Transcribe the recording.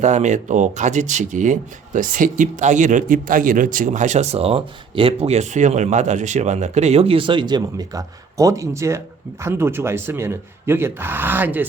다음에 또 가지치기, 또 잎따기를 지금 하셔서 예쁘게 수형을 맞아주시기 바랍니다. 그래 여기서 이제 뭡니까? 곧 이제 한두 주가 있으면은 여기에 다 이제.